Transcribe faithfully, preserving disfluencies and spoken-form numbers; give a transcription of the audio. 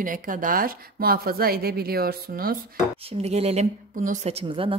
Güne kadar muhafaza edebiliyorsunuz. Şimdi gelelim bunu saçımıza nasıl